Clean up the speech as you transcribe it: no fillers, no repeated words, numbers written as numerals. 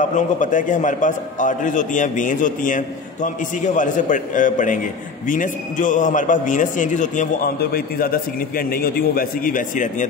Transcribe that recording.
आप लोगों को पता है कि हमारे पास आर्टरीज होती हैं, वेन्स होती हैं, तो हम इसी के हवाले से पढ़ेंगे। वीनस जो हमारे पास वीनस चेंजेस होती हैं वो आमतौर पर इतनी ज़्यादा सिग्निफिकेंट नहीं होती, वो वैसी की वैसी रहती हैं।